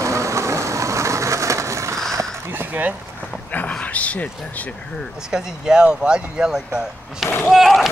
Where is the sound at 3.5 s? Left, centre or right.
Left.